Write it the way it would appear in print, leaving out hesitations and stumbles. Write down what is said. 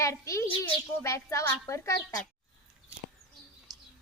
विद्यार्थी ही एको बॅगचा वापर करतात.